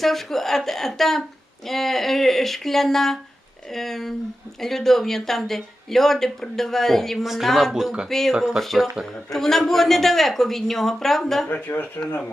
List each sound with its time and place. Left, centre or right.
0.0 s speech: centre
11.4 s speech: left